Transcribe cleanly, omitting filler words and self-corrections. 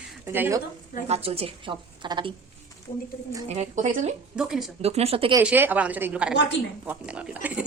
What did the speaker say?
যাই হোক, কাজ চলছে সব কাটাকাটি। এখানে কোথায় গেছো তুমি? দক্ষিণেশ্বর। দক্ষিণেশ্বর থেকে এসে আবার আমাদের সাথে এগুলো কাটাকাটি। Working man. Working man, working man.